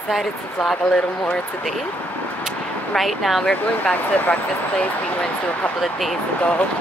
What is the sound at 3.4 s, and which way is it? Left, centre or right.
Speech, left.